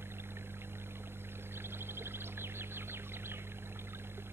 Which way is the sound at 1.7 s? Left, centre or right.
Right.